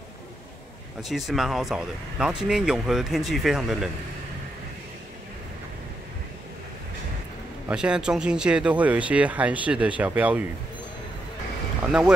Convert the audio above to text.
啊，其实蛮好找的。然后今天永和的天气非常的冷。啊，现在中心街都会有一些韩式的小标语。啊，那未